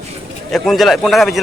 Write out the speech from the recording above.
এ কোন জেলা, কোনটা খাবি?